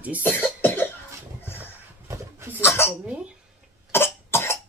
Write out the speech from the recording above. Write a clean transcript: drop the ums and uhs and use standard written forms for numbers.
This is for me.